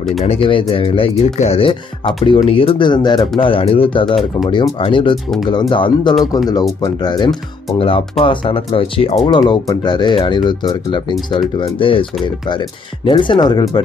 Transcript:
அப்படி நினைக்கவே தேவையில்லை, இருக்காது. அப்படி ஒன்று இருந்திருந்தார் அப்படின்னா அது அனிருத்தா தான் இருக்க முடியும். அனிருத் உங்களை வந்து அந்த அளவுக்கு வந்து லவ் பண்ணுறாரு, உங்களை அப்பா ஸ்தானத்தில் வச்சு அவ்வளோ லவ் பண்ணுறாரு அனிருத் அவர்கள் அப்படின்னு சொல்லிட்டு வந்து சொல்லியிருப்பார். நெல்சன் அவர்கள்.